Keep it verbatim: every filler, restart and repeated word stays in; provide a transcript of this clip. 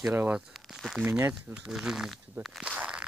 Хероват. Что-то менять в своей жизни, что-то.